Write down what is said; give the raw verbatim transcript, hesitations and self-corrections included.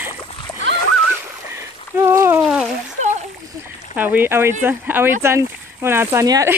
Oh. Are we, are we done? Are we done? We're not done yet.